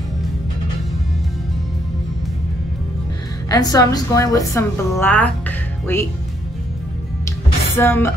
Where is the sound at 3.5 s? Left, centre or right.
Centre.